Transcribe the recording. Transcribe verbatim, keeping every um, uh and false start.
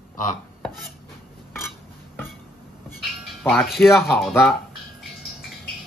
啊，把切好的。